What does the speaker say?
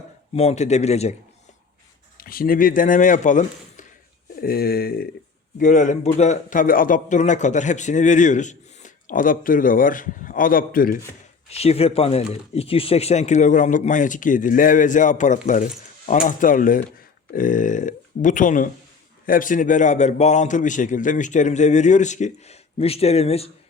Monte edebilecek. Şimdi bir deneme yapalım. Görelim. Burada tabi adaptörüne kadar hepsini veriyoruz. Adaptörü de var. Adaptörü, şifre paneli, 280 kilogramlık manyetik kilidi, L ve Z aparatları, anahtarlığı, butonu hepsini beraber bağlantılı bir şekilde müşterimize veriyoruz ki müşterimiz.